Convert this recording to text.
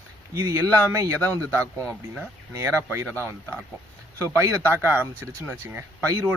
இது எல்லாமே எதை வந்து தாக்கும் அப்படின்னா நேராக பயிரை தான் வந்து தாக்கும். ஸோ பயிரை தாக்க ஆரம்பிச்சிருச்சுன்னு வச்சுங்க, பயிரோட.